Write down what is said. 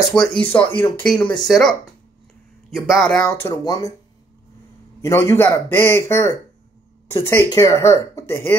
That's what Esau Edom kingdom is set up. You bow down to the woman. You know, you got to beg her to take care of her. What the hell?